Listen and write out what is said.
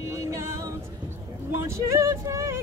Out. Won't you take